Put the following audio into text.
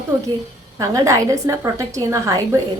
നോക്കി, തങ്ങളുടെ ഐഡൽസിനെ പ്രൊട്ടക്ട് ചെയ്യുന്ന ഹൈബ്.